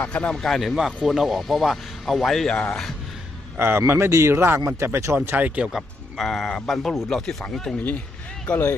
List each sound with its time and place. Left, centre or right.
0.0 s speech: left
0.3 s speech: centre
3.6 s speech: right
5.4 s speech: right
5.7 s speech: centre
7.8 s speech: left